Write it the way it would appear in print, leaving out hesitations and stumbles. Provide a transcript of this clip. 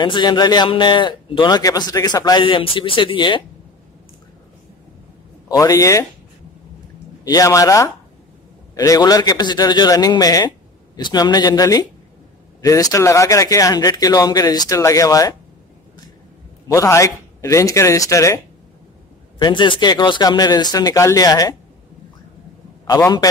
Friends generally हमने दोनों capacitor की सप्लाई MCB से दी है और ये हमारा रेगुलर कैपेसिटर जो रनिंग में है, इसमें हमने जनरली रजिस्टर लगा के रखे हैं, 100 किलो ओम के रजिस्टर लगे हुआ है, बहुत हाई रेंज का रजिस्टर है। फ्रेंड्स इसके अक्रॉस का हमने रजिस्टर निकाल लिया है। अब हम